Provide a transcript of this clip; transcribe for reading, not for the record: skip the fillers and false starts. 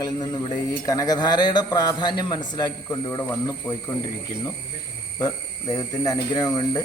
നിന്നിവിടെ ഈ കനകധാരയുടെ പ്രാധാന്യം മനസ്സിലാക്കിക്കൊണ്ട് ഇവിടെ വന്നു പോയിക്കൊണ്ടിരിക്കുന്നു. ഇപ്പോൾ ദൈവത്തിന്റെ അനുഗ്രഹം കൊണ്ട്.